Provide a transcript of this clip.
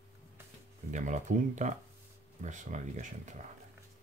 Prendiamo la punta verso la riga centrale.